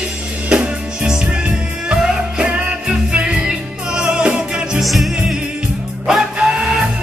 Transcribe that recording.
Can't you see? Oh, can't you see? Oh, can't you see? What